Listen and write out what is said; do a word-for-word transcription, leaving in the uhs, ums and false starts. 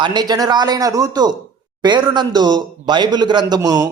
అన్యజనురాలైన Ruth పేరునందు Bible గ్రంథము.